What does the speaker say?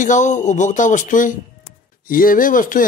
टिकाऊ उपभोक्ता वस्तुएं, ये वे वस्तुएं।